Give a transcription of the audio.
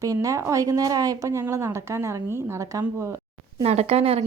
പിന്നെ വൈകുന്നേരം ആയപ്പോൾ ഞങ്ങൾ നടക്കാനിറങ്ങി. നടക്കാനിറങ്ങി.